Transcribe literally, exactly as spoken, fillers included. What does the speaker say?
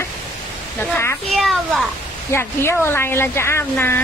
นะครับ เที่ยวอ่ะ อยากเที่ยวอะไรเราจะอาบน้ำ